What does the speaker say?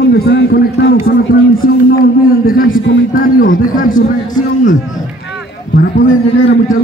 Estarán conectados a la transmisión. No olviden dejar su comentario, dejar su reacción para poder llegar a muchas.